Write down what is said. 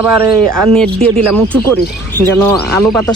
আবার নেট দিয়ে দিলাম উঁচু করে, যেন আলো বাতাস।